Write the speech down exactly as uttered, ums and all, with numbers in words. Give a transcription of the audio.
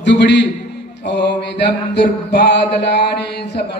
दुबड़ी। ओम इदं दुर्बादलानि समर्।